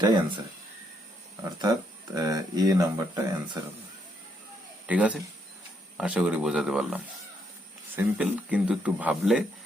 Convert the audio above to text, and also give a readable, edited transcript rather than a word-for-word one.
এটাই অ্যান্সার, অর্থাৎ এ নাম্বারটা অ্যান্সার হবে। ঠিক আছে, আশা করি বোঝাতে পারলাম। সিম্পল, কিন্তু একটু ভাবলে।